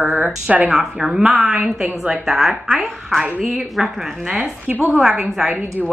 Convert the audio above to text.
Shutting off your mind, things like that. I highly recommend this. People who have anxiety do